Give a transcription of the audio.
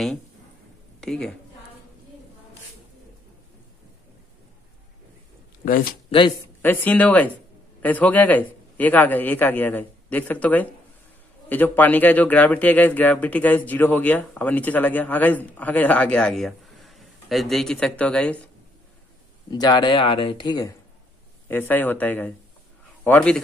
नहीं, ठीक है guys. Guys guys scene देखो guys, guys हो गया गाइस, एक आ गया, एक आ गया गाइस, देख सकते हो गाइस। ये जो पानी का जो ग्रेविटी है guys, gravity guys zero हो गया, अब नीचे चला गया। हाँ गाइस, आ गया, आ गया, आ गया गाइस, देख ही सकते हो गाइस, जा रहे आ रहे, ठीक है, ऐसा ही होता है गाइस। और भी।